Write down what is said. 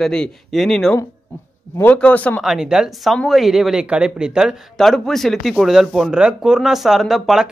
எனினும் முகக்கவசம் அணிதல், சமூக இடைவெளியை கடைபிடித்தல், தடுப்பூசி செலுத்திக் கொள்ளுதல் போன்ற கொரோனா சார்ந்த பழக்க.